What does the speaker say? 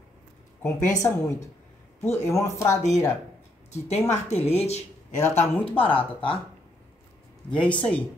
Compensa muito. É uma furadeira que tem martelete, ela tá muito barata, tá? E é isso aí.